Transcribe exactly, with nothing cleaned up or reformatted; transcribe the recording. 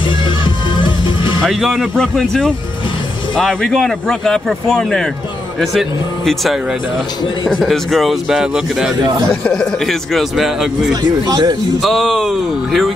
Are you going to Brooklyn too? All right, we going to Brooklyn. I perform there. Is it? He tight right now. His girl was bad looking at me. His girl's bad ugly. He was pissed. Oh, here we